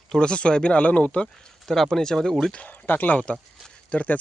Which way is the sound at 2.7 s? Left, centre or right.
Left.